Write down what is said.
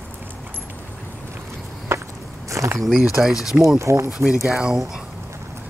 I think these days it's more important for me to get out.